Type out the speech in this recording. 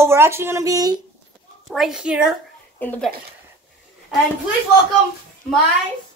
We're actually going to be right here in the bed. And please welcome my